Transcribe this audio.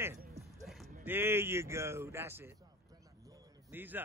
In. There you go. That's it. Knees up.